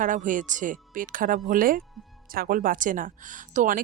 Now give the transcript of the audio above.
খারাপ হয়েছে। পেট খারাপ হলে ছাগল বাঁচে না। তো অনেক।